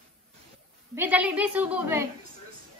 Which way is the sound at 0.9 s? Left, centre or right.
Centre.